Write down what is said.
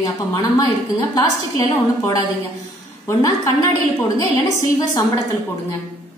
அப்ப மணமா இருக்குங்க. பிளாஸ்டிக்ல எல்லாம் ஒன்றும் போடாதீங்க. ஒன்னா கண்ணாடியில போடுங்க, இல்லைன்னா சில்வர் சம்படத்துல போடுங்க.